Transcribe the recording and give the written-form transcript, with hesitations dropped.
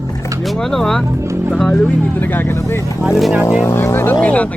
Yung ano ha, sa Halloween dito nagaganap eh. Halloween natin. Siyempre, Oo.